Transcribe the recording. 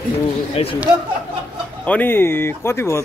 आइसक्यो। अनि कति भयो?